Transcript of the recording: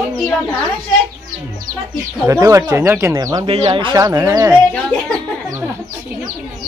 Rồi tôi chỉ nhớ cái này nó bây giờ sao nữa.